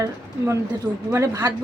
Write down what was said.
মধ্যে ঢুকবো, মানে ভাত।